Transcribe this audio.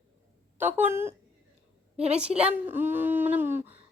তখন ভেবেছিলাম মানে।